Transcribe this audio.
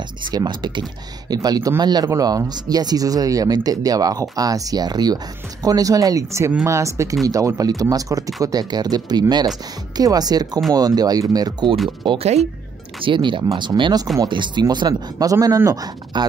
Es que más pequeña. El palito más largo lo vamos y así sucesivamente de abajo hacia arriba. Con eso la elipse más pequeñita o el palito más cortico te va a quedar de primeras, que va a ser como donde va a ir Mercurio, ¿ok? Sí, mira, más o menos como te estoy mostrando. Más o menos no.